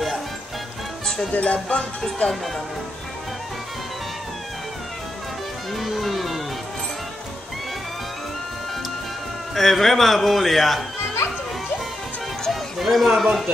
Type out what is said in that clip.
Tu fais de la bonne croustade, mon amour. Elle est vraiment bon, Léa. Vraiment bonne.